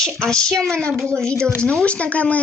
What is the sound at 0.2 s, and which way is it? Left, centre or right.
Speech, centre.